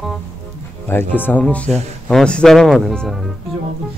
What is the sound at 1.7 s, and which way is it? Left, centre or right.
Speech, centre.